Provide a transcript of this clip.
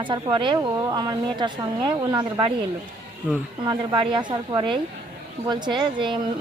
আসার পরে ও আমার মেয়েটার সঙ্গে ওনাদের বাড়ি এলো। ওনাদের বাড়ি আসার পরেই বলছে যে।